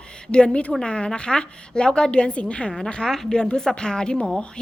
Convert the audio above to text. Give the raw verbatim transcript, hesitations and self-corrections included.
เดือนมิถุนานะคะ แล้วก็เดือนสิงหานะคะ เดือนพฤษภาที่หมอ